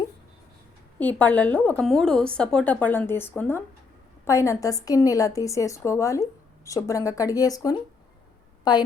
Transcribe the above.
ఈ పళ్ళల్లో ఒక 3 సపోటా పళ్ళను తీసుకుందాం. పైనంత స్కిన్ ఇలా తీసేసుకోవాలి. శుభ్రంగా కడిగేసుకొని పైన.